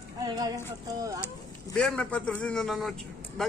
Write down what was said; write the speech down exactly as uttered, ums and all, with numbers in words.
El gallo está todo da. Bien, me patrocina una noche.